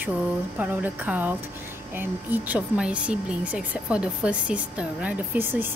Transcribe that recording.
Part of the cult, and each of my siblings except for the first sister, right? The first